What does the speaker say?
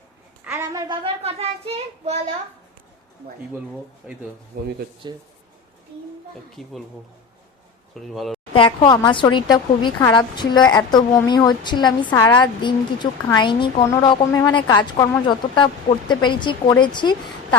আর আমার বাবার কথা আছে, বলো। কি বলবো, এই তো বমি করছে, কি বলবো, শরীর ভালো। দেখো আমার শরীরটা খুবই খারাপ ছিল, এত বমি হচ্ছিল, আমি সারা দিন কিছু খাইনি, কোনো রকমে মানে কাজকর্ম যতটা করতে পেরেছি করেছি।